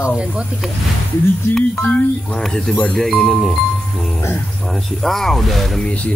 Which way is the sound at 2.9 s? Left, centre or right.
Centre.